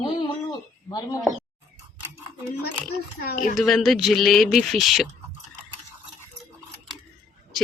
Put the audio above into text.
ಇದು ಒಂದು ಜಿಲೇಬಿ ಫಿಶ್.